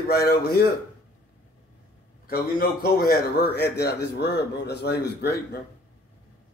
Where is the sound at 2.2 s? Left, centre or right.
Left.